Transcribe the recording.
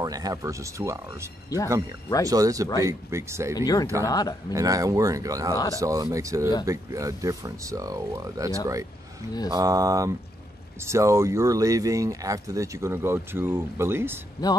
And a half versus 2 hours to come here. Right. So that's a big, big saving. And you're in Grenada. I mean, and we're in Grenada, so it makes a big difference. So that's great. It is. So you're leaving after this. You're going to go to Belize? No,